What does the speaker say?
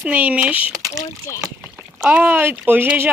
Neymiş? Oje. Aa, oje.